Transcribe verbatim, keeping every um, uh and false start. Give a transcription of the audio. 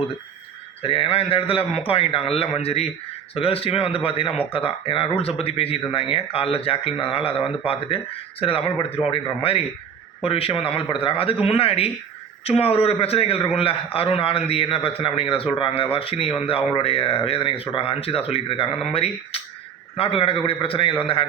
போகுது. சரியா? ஏன்னா இந்த இடத்துல மொக்க வாங்கிட்டாங்கல்ல மஞ்சரி. ஸோ கேர்ள்ஸ் டீமே வந்து பார்த்தீங்கன்னா மொக்க தான். ஏன்னா ரூல்ஸை பற்றி பேசிகிட்டு இருந்தாங்க காலைல ஜாக்லின். அதனால் அதை வந்து பார்த்துட்டு சரி அதை அமல்படுத்திடுவோம் அப்படின்ற மாதிரி ஒரு விஷயம் வந்து அமல்படுத்துகிறாங்க. அதுக்கு முன்னாடி சும்மா ஒரு ஒரு பிரச்சனைகள் இருக்கும்ல, அருண் ஆனந்தி என்ன பிரச்சனை அப்படிங்கிறத சொல்கிறாங்க, வர்ஷினி வந்து அவங்களுடைய வேதனைகள் சொல்கிறாங்க, அன்ஷிதா சொல்லிட்டு இருக்காங்க. அந்த மாதிரி நாட்டில் நடக்கக்கூடிய பிரச்சனைகள் வந்து.